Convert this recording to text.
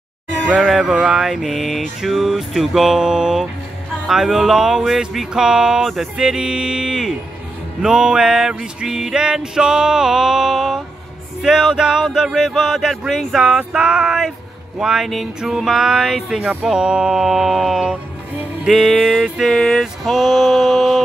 Wherever I may choose to go, I will always recall the city, know every street and shore. Sail down the river that brings us life, winding through my Singapore. This is home.